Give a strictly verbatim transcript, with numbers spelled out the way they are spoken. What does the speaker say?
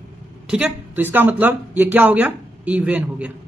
ठीक है, तो इसका मतलब ये क्या हो गया, इवन हो गया।